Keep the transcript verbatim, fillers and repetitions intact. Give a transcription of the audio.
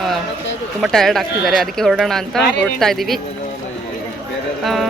ತುಂಬ ಟಯರ್ಡ್ ಆಗ್ತಿದ್ದಾರೆ, ಅದಕ್ಕೆ ಹೊರಡೋಣ ಅಂತ ಹೊರಡ್ತಾ ಇದ್ದೀವಿ. ಆ,